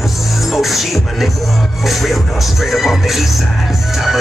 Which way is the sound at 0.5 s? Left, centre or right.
Centre.